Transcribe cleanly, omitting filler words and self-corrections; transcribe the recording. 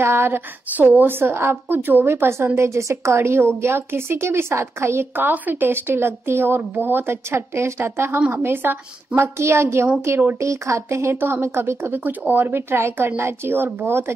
अचार, सॉस, आपको जो भी पसंद है, जैसे कढ़ी हो गया, किसी के भी साथ खाइए, काफ़ी टेस्टी लगती है और बहुत अच्छा टेस्ट आता है। हम हमेशा मक्की या गेहूं की रोटी ही खाते हैं, तो हमें कभी कभी कुछ और भी ट्राई करना चाहिए और बहुत।